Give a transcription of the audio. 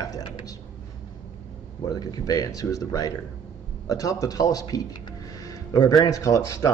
Animals. What are the conveyance? Who is the rider? Atop the tallest peak. The barbarians call it.